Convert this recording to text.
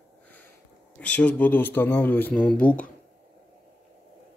Сейчас буду устанавливать ноутбук.